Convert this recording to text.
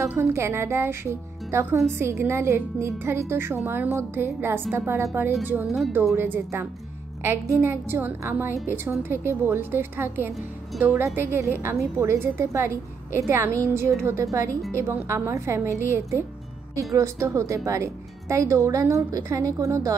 যখন কানাডা আসি তখন সিগন্যালের নির্ধারিত সময়ের মধ্যে রাস্তা পারাপারের জন্য দৌড়ে যেতাম। একদিন একজন আমায় পেছন থেকে বলতে থাকেন, দৌড়াতে গেলে আমি পড়ে যেতে পারি, এতে আমি ইনজিওর্ড হতে পারি এবং আমার ফ্যামিলি এতে ক্ষতিগ্রস্ত হতে পারে, তাই দৌড়ানোর এখানে কোনো।